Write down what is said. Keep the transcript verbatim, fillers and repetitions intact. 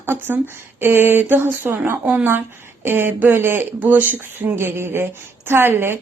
Atın. E, daha sonra onlar e, böyle bulaşık süngeriyle, telle.